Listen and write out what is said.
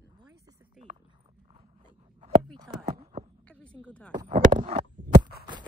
Why is this a theme? Like, every time, every single time.